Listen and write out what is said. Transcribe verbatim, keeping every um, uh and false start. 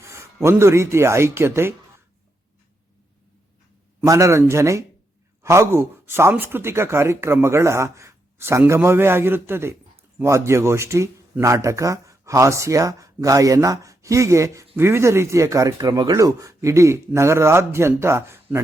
ಒಂದು ರೀತಿಯ ಐಕ್ಯತೆ, ಮನರಂಜನೆ ಹಾಗೂ ಸಾಂಸ್ಕೃತಿಕ ಕಾರ್ಯಕ್ರಮಗಳ ಸಂಗಮವೇ ಆಗಿರುತ್ತದೆ. ವಾದ್ಯಗೋಷ್ಠಿ, ನಾಟಕ, ಹಾಸ್ಯ, ಗಾಯನ ಹೀಗೆ ವಿವಿಧ ರೀತಿಯ ಕಾರ್ಯಕ್ರಮಗಳು ಇಡೀ ನಗರದಾದ್ಯಂತ.